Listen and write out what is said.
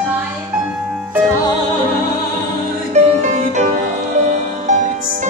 Dying. Dying he bites.